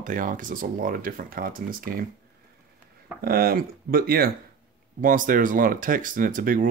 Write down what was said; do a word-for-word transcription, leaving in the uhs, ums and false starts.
They are, because there's a lot of different cards in this game. Um, but yeah, whilst there is a lot of text and it's a big rule.